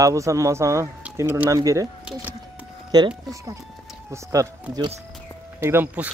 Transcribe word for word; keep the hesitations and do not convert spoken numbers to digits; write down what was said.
बाबु छन् मसँग। तिम्रो नाम के रे? के रे? पुष्कर। पुष्कर। जोस एकदम पुष्कर।